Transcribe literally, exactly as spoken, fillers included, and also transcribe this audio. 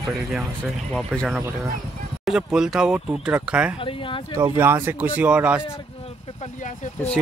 पड़ेगी, यहाँ से वापस जाना पड़ेगा। जो पुल था वो टूट रखा है, तो अब यहाँ से किसी और रास्ते किसी।